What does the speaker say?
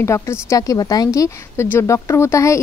Doctor से जाके बताएंगे तो जो डॉक्टर होता है।